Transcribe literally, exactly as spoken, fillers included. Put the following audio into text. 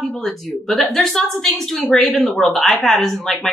People that do, but there's lots of things to engrave in the world. The iPad isn't like my